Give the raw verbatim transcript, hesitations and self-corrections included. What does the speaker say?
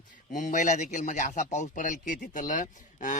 मुंबईला देखील म्हणजे असा पाऊस पडेल की तिथलं.